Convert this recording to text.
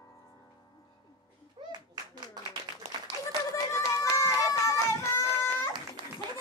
ありがとうございます。